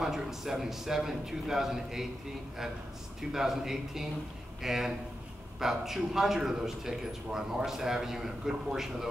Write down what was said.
577 in 2018, and about 200 of those tickets were on Morris Avenue, and a good portion of those